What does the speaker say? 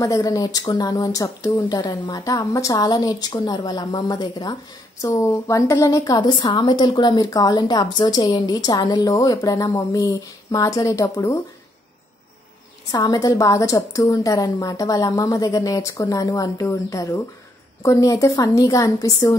దగ్గర నేర్చుకున్నాను అని చెప్తూ ఉంటారనమాట. అమ్మ చాలా నేర్చుకున్నారు వాళ్ళ అమ్మమ్మ దగ్గర. సో వంటలనే కాదు, సామెతలు కూడా మీరు కావాలంటే అబ్జర్వ్ చేయండి ఛానల్లో. ఎప్పుడైనా మమ్మీ మాట్లాడేటప్పుడు సామెతలు బాగా చెప్తూ ఉంటారనమాట. వాళ్ళ అమ్మమ్మ దగ్గర నేర్చుకున్నాను అంటూ ఉంటారు. కొన్ని అయితే ఫన్నీగా అనిపిస్తూ.